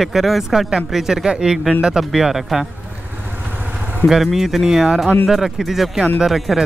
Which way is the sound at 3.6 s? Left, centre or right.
Right.